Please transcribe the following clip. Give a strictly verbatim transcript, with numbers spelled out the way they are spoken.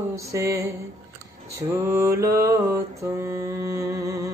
से छू लो तुम।